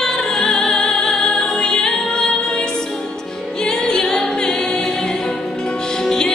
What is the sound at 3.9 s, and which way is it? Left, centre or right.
A capella, centre.